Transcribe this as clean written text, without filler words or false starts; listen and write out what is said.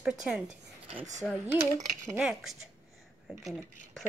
Pretend. And so you next are gonna put.